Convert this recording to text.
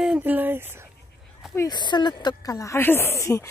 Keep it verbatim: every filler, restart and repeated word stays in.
Ui, salat to kalar si.